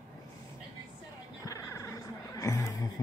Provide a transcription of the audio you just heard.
And they said I never get to use my engineering.